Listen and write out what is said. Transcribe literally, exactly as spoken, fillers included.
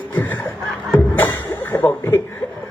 ใครบอกดี